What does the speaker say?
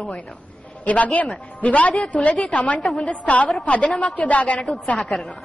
හොයනවා. ඒ වගේම විවාදය තුලදී තමන්ට හොඳ ස්ථාවර පදනමක් යොදා ගන්නට උත්සාහ කරනවා.